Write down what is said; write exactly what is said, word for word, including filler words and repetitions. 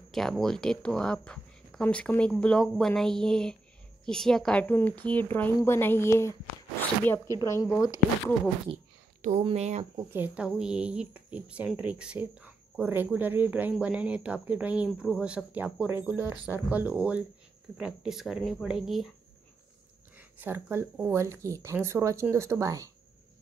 क्या बोलते, तो आप कम से कम एक ब्लॉक बनाइए, किसी या कार्टून की ड्राइंग बनाइए, उससे भी आपकी ड्राइंग बहुत इम्प्रूव होगी। तो मैं आपको कहता हूँ यही tips and tricks है। आपको रेगुलरली ड्राइंग बनाने है तो आपकी ड्राइंग इम्प्रूव हो सकती है। आपको रेगुलर सर्कल ओवल की प्रैक्टिस करनी पड़ेगी, सर्कल ओवल की। Thanks for watching दोस्तों, बाय।